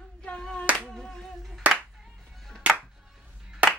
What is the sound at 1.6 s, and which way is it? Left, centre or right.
Music, right.